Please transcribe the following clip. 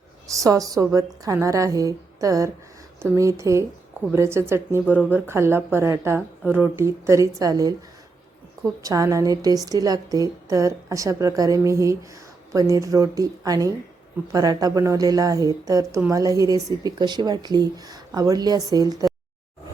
सॉससोबत खाणार आहे. तर तुम्ही इथे खोबऱ्याच्या चटणीबरोबर खाल्ला पराठा, रोटी तरी चालेल, खूप छान आणि टेस्टी लागते. तर अशा प्रकारे मी ही पनीर रोटी आणि पराठा बनवलेला आहे. तर तुम्हाला ही रेसिपी कशी वाटली, आवडली असेल तर.